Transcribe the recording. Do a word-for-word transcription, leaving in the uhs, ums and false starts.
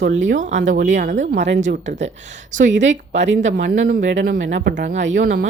சொல்லியும் அந்த ஒளியானது மறைஞ்சு விட்டுருது. ஸோ இதை அறிந்த மன்னனும் வேடனும் என்ன பண்ணுறாங்க, ஐயோ நம்ம.